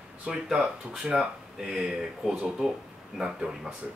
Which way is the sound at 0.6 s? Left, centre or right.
Centre.